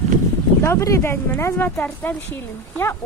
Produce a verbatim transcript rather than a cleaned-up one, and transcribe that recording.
Добрий день, мене звати Артем Шілінг. Я